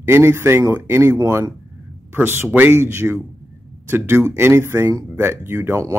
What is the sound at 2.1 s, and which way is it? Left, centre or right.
Speech, right.